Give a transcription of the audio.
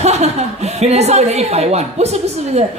原来是为了100万。不是不是不是。